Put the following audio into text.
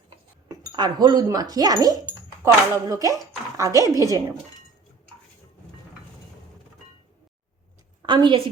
আর হলুদ মাখিয়ে আমি করলাগুলোকে আগে ভেজে নেব। আমি রেসিপি।